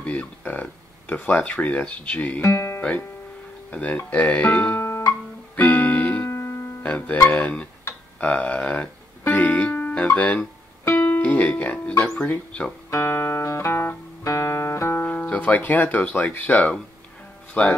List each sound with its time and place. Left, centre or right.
0.0 s speech: left
2.4 s music: left
3.7 s speech: left
4.7 s music: left
5.6 s music: left
6.2 s music: left
6.8 s music: left
7.2 s speech: left
9.2 s music: left
12.2 s speech: left
12.9 s music: left
13.7 s music: left
14.2 s music: left
15.0 s speech: left